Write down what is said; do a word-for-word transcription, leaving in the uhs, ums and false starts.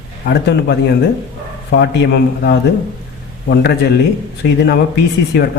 அடுத்து ஒன்று பார்த்தீங்கன்னா வந்து ஃபார்ட்டி எம்எம், அதாவது ஒன்றரை ஜல்லி. ஸோ இது நம்ம பிசிசி ஒர்க்.